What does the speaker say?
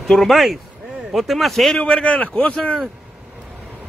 Churrumais, ponte más serio, verga, de las cosas.